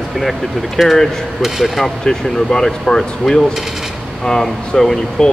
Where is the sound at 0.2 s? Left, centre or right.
Centre.